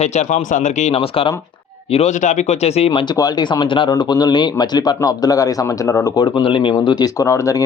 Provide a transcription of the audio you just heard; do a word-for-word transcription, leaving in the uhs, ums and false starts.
HR forms అందరికీ నమస్కారం. ఈ రోజు టాపిక్ వచ్చేసి మంచి క్వాలిటీకి సంబంధించిన రెండు పుంజుల్ని, మచిలీపట్నం అబ్దుల్లా గారికి సంబంధించిన రెండు కోడి పుంజుల్ని మీ ముందుకు తీసుకురావడం జరిగింది.